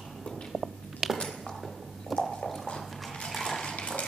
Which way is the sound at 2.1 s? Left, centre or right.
Centre.